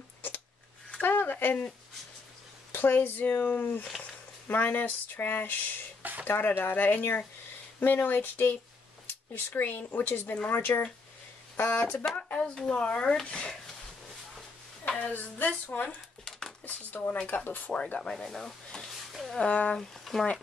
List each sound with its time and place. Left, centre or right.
1.0 s a sound: left
2.7 s speech: left
12.3 s speech: left
14.9 s a woman's voice: left
15.1 s speech: left
16.3 s a sound: centre
16.6 s speech: left
18.0 s speech: centre
18.9 s a sound: centre
19.4 s speech: left
19.7 s speech: centre